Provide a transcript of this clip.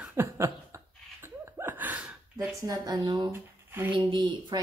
That's not ano, na hindi fried.